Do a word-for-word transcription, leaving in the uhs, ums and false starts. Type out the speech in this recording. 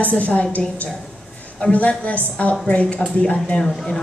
Specified danger, a relentless outbreak of the unknown in